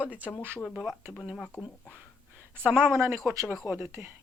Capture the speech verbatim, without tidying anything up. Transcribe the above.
Ходиться, мушу вибивати, бо нема кому. Сама вона не хоче виходити.